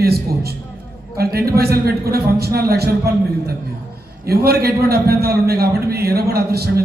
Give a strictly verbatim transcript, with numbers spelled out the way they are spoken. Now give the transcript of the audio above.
చేసుకోవచ్చు. కానీ టెంట్ పైసలు పెట్టుకుంటే ఫంక్షన్ హాల్ లక్ష రూపాయలు మిగులుతుంది. మీరు ఎవరికి ఎటువంటి అభ్యంతరాలు ఉన్నాయి కాబట్టి మీ ఎర్రబడి అదృష్టం.